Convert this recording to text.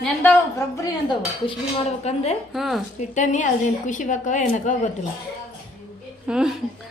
ನೆಂದವು, ಬರೋಬ್ಬರಿ ನೆಂದವು. ಖುಷಿ ಮಾಡ್ಬೇಕಂದ್ರೆ ಇಟ್ಟನಿ, ಅದೇನು ಖುಷಿ ಬೇಕೋ ಏನಕ್ಕೋ ಗೊತ್ತಿಲ್ಲ.